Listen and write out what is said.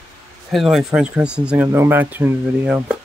Hey, friends, Chris, and go back to the video.